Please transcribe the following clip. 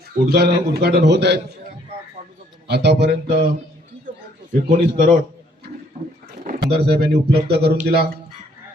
उद्घाटन होत आहेत. आतापर्यंत 19 करोड आमदार साहेब यांनी उपलब्ध करून दिला.